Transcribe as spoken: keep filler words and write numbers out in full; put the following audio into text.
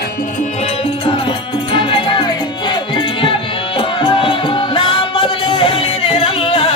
ನಾ ಮೊದಲೇ ಹೇಳಿದಿರಲ್ಲ.